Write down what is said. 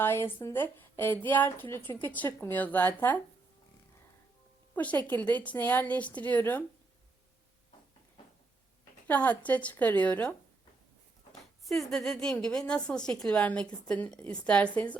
Sayesinde diğer türlü çünkü çıkmıyor zaten. Bu şekilde içine yerleştiriyorum. Rahatça çıkarıyorum. Siz de dediğim gibi nasıl şekil vermek isterseniz.